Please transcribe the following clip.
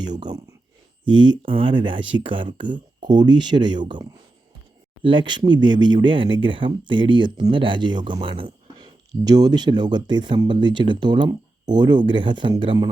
യോഗം. ഈ 6 രാശിക്കാർക്ക് കോടീശ്വര യോഗം. ലക്ഷ്മി ദേവിയുടെ അനുഗ്രഹം തേടിയെത്തുന്ന രാജയോഗമാണ്. ജ്യോതിഷ ലോകത്തെ സംബന്ധിച്ചിടത്തോളം ഓരോ ഗ്രഹസംക്രമണം.